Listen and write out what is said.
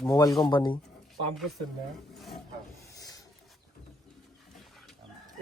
Mobile company. Pump করছেন না?